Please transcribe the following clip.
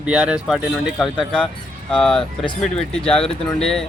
BRS party నుండి కవితక్క press meet పెట్టి జాగృతి నుండి.